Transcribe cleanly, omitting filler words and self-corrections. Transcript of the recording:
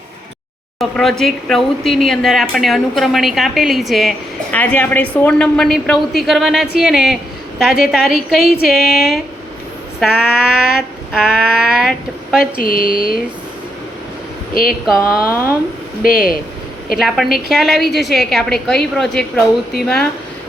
Project પ્રવૃત્તિની અંદર આપણને અનુક્રમણિક આપેલી છે. આજે આપણે 16 નંબરની પ્રવૃત્તિ કરવાના છીએ ને, તો આજે તારીખ કઈ છે? 7/8/25, એકમ 2. એટલે આપણને ખ્યાલ આવી જશે કે આપણે કઈ પ્રોજેક્ટ પ્રવૃત્તિમાં.